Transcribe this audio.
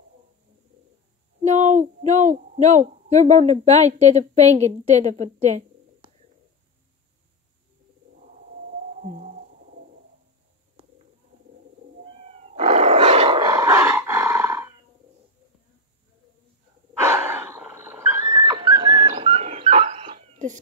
No, no, no. You're going to buy the thing and did it. This.